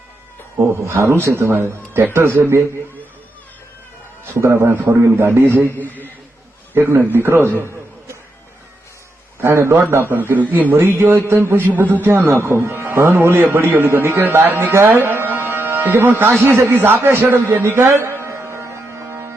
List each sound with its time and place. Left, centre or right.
0.5 s a man's voice: right
4.4 s a man's voice: right
5.8 s a man's voice: left
6.7 s a man's voice: right
9.4 s a man's voice: right
16.5 s a sound: right